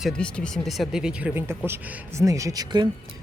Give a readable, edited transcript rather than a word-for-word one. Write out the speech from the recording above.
289 гривень, також знижечки.